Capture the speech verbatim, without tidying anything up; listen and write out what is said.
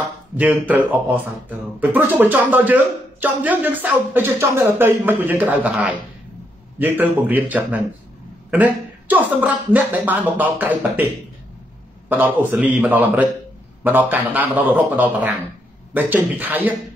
យើងត្រូវអបអរសាទរ ពីព្រោះចុះបើចំដល់យើង ចំយើង យើងសើច ហើយចុះចំអ្នកដទៃ មិនក៏យើងក្តៅក្រហាយ។ យើងត្រូវបង្រៀនចិត្តហ្នឹងណា។ ចុះសម្រាប់អ្នកដែលបានមកដល់ក្រៅប្រទេស មកដល់អូស្ត្រាលី មកដល់អាមេរិក មកដល់កាណាដា មកដល់អឺរ៉ុប មកដល់បារាំង ដែលចេញពីថៃ។